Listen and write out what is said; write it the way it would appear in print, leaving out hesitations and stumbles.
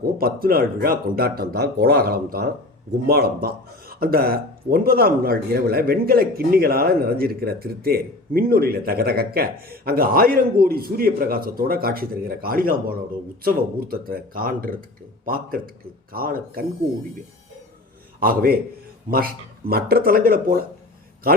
10 நாள் விழா கொண்டாட்டம் தான், கோலாகலம் தான், கும்மாளம் தான். அந்த 9ஆம் நாள் இரவில் வெண்கல கிண்ணிகளால் நிறைஞ்சிருக்கிற திருத்தேர் மின்னொலியில் தகதகக்க அங்கே 1000 கோடி சூரிய பிரகாசத்தோட காட்சி தருகிற காளிகாம்பாளோட உற்சவ மூர்த்தத்தை காண்றதுக்கு, பார்க்கறதுக்கு காண கண்கோடி வேணும். ஆகவே மற்ற தலங்களை போல.